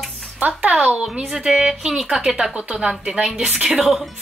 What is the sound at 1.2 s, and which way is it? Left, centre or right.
Speech, centre.